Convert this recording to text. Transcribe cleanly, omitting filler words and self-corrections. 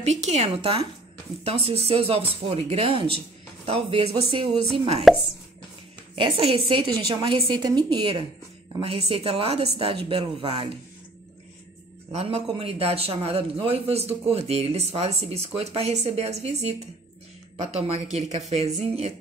Pequeno, tá? Então, se os seus ovos forem grandes, talvez você use mais. Essa receita, gente, é uma receita mineira. É uma receita lá da cidade de Belo Vale. Lá numa comunidade chamada Noivas do Cordeiro. Eles fazem esse biscoito para receber as visitas. Para tomar aquele cafezinho. É